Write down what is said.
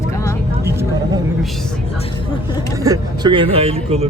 Ama İyi ki para vermemişiz. Çok enayilik olur.